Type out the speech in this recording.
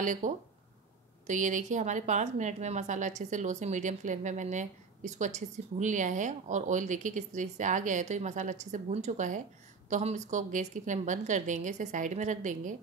को। तो ये देखिए हमारे 5 मिनट में मसाला अच्छे से लो से मीडियम फ्लेम में मैंने इसको अच्छे से भून लिया है और ऑयल देखिए किस तरीके से आ गया है। तो ये मसाला अच्छे से भून चुका है। तो हम इसको गैस की फ्लेम बंद कर देंगे, इसे साइड में रख देंगे।